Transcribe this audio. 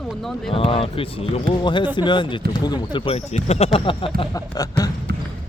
못 넣었는데 이거 아, 그렇지. 요거 했으면 이제 좀 고기 못 들 뻔했지.